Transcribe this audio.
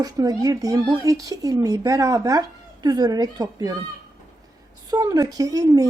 Boşluğuna girdiğim bu iki ilmeği beraber düz örerek topluyorum. Sonraki ilmeği.